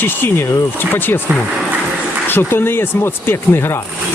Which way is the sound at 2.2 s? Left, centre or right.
Left.